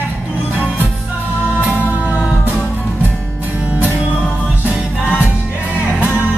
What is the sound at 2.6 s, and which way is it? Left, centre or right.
Music, left.